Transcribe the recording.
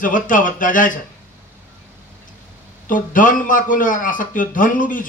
વધતા વધતા જાય છે. તો ધનમાં કોઈને આસક્તિ હોય, ધનનું બી.